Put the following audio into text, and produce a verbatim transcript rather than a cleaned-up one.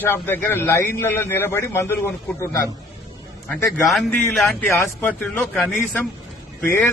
Shop దగ్గర లైన్లలో నిలబడి మందులు కొనుక్కుంటున్నారు. అంటే గాంధీ లాంటి ఆసుపత్రిలో కనీసం పేద.